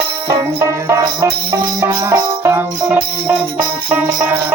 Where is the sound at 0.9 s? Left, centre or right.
Right.